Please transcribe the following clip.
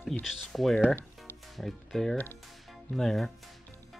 Each square, right there and there.